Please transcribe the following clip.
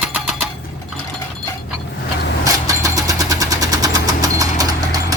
(no speech)